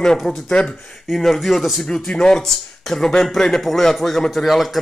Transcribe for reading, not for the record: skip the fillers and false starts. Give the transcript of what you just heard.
Proti tebi in naredijo, da si bil ti norc, ker noben prej ne pogleda tvojega materiala, ker.